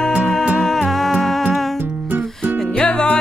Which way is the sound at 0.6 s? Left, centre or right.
Centre.